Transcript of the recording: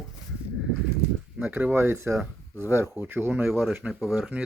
Накривається зверху чугунною варочною поверхнею.